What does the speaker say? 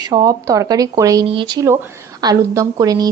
সব তরকারি করেই নিয়েছিল, আলুর দম করে নিয়ে।